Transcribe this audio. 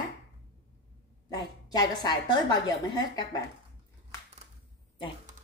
Đây, chai đó xài tới bao giờ mới hết các bạn. Đây.